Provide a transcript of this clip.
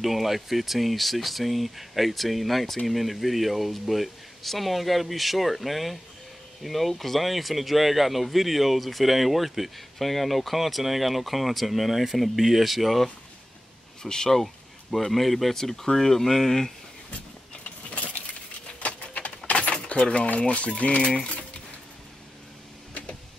Doing like 15, 16, 18, 19 minute videos, but some of them gotta be short, man. You know, cause I ain't finna drag out no videos if it ain't worth it. If I ain't got no content, I ain't got no content, man. I ain't finna BS y'all for sure. But made it back to the crib, man. Cut it on once again.